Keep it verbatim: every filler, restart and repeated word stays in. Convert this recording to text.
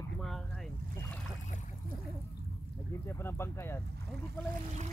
Hindi makakain. Naghintay pa ng bangka yan. Ay, hindi pala yan.